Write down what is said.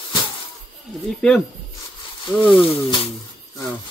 ອີກຕື່ມ. ອ້າວ.